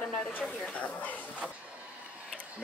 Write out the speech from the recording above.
Them know that you're here.